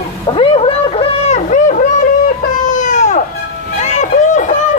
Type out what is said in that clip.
Vive la grève, vive la lutte! Et tous.